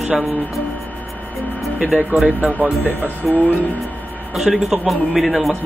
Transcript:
Siyang i-decorate ng konti pa soon. Actually, gusto ko pang bumili ng mas